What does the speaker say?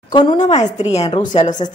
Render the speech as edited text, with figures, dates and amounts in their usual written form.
Con una maestría en Rusia, los